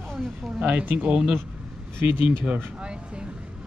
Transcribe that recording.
I think owner feeding her. I think.